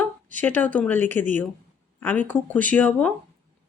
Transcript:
সেটাও তোমরা লিখে দিও, আমি খুব খুশি হব।